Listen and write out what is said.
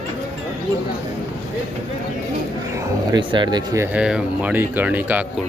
और इस साइड देखिए है मणिकर्णिका कुंड।